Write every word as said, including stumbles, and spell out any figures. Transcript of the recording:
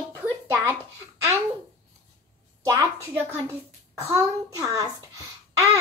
Put that and get to the contest contest.